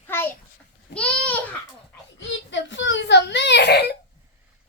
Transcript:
Fire. Yeah. Eat the 풍선맨.